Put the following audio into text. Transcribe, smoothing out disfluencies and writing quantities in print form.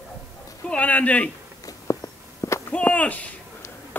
Come on, Andy. Push!